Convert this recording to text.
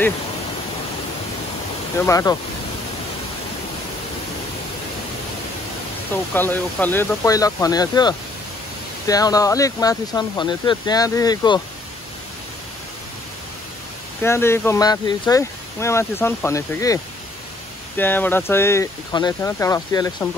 यो बाटो उकालो उकालो, यो त पहिला खनेको थियो, त्यहाँबाट अलिक माथिसम्म खनेको थियो, त्यहाँदेखिको माथि चाहिँ उहाँ माथिसम्म खनेको थियो कि, त्यहाँबाट चाहिँ खनेको थिएन। त्यहाँबाट अस्ति इलेक्सन।